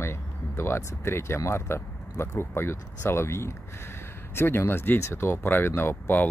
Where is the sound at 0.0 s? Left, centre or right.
Left.